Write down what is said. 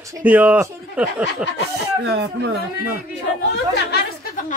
Ya. Ya atma atma. Çok olunca karıştırdın.